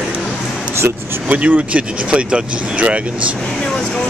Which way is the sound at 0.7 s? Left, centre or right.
Right.